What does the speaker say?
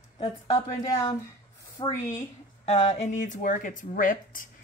That's up and down free. It needs work. It's ripped.